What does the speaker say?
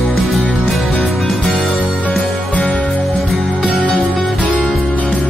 (no speech)